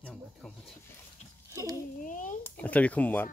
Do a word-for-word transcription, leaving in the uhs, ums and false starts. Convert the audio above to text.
ខ្ញុំក៏ធំ ស្លាប់វាខំមាត់។